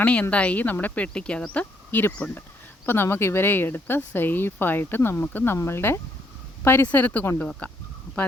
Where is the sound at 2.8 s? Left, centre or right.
Left.